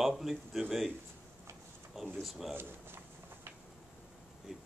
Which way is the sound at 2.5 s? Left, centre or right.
Right.